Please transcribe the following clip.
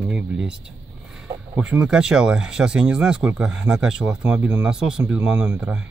Не влезть. В общем, накачала. Сейчас я не знаю, сколько накачивал автомобильным насосом без манометра.